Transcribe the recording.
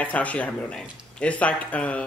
That's how she got her middle name. It's like